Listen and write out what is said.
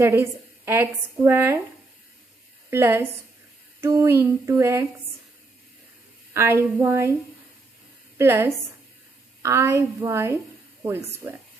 That is x square plus 2 into x iy plus iy whole square.